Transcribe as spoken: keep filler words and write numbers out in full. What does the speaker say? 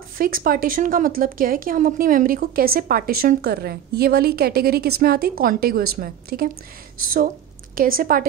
Fix partition का मतलब क्या है कि हम अपनी मेमोरी को कैसे पार्टीशन कर रहे हैं। ये वाली कैटेगरी किस में आती है, कॉन्टिगुअस में, ठीक है। सो, कैसे पार्टीशन।